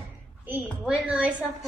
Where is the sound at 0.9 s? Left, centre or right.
Centre.